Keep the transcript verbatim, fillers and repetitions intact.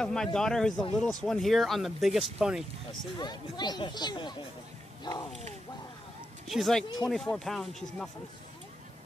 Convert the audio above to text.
My daughter, who's the littlest one here, on the biggest pony. I see that. She's like twenty-four pounds. She's nothing.